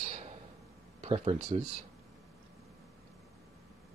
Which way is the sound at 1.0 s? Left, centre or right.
Right.